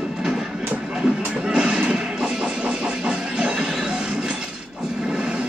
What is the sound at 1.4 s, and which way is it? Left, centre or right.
Music, centre.